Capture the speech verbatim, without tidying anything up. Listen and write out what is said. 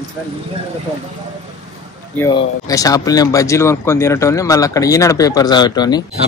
అయ్యో షాపులు నేను బజ్జీలు కొనుక్కొని తినటోని, మళ్ళీ అక్కడ ఈనాడు పేపర్ చదవటోని.